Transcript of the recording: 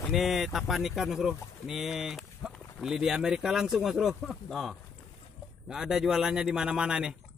Ini tapan ikan Mas Bro. Ini beli di Amerika langsung Mas Bro. Nah, nggak ada jualannya di mana-mana nih.